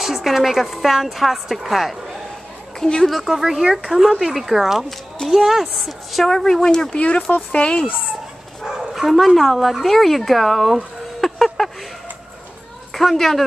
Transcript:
She's going to make a fantastic pet. Can you look over here? Come on, baby girl. Yes, show everyone your beautiful face. Come on, Nala. There you go. Come down to